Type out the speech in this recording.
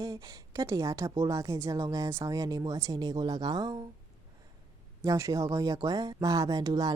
ကတ္တရာထပ်ပိုးလာခင်းခြင်းလုပ်ငန်းဆောင်ရွက်နေမှုအခြေအနေကို၎င်း၊ ညောင်ရွှေဟောကုန်းရပ်ကွက်မဟာဗန္ဓုလ